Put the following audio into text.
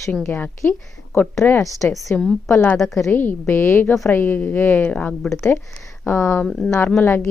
ಹಾಕಿ ಕೊಟ್ಟರೆ ಅಷ್ಟೇ. ಸಿಂಪಲ್ಲಾದ ಕರಿ, ಬೇಗ ಫ್ರೈಗೆ ಆಗಿಬಿಡುತ್ತೆ. ನಾರ್ಮಲಾಗಿ.